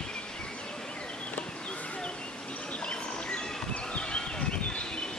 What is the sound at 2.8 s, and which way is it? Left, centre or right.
Bird, left.